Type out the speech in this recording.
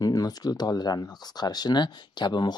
muskul tolalarini qisqarishini kabi.